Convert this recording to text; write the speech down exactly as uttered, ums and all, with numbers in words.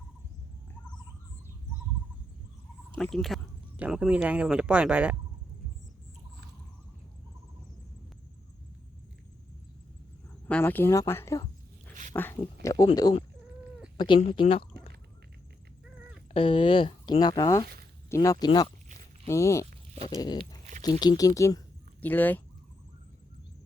มันกินข้าวเดี๋ยวมันก็มีแรงเดี๋ยวผมจะปล่อยมันไปแล้ว มามากินข้างนอกมาเร็ว มาเดี๋ยวอุ้มเดี๋ยวอุ้ม มากินมากินนอก เออ กินนอกเนาะกินนอกกินนอก นี่เออกินกินกินกินกินเลย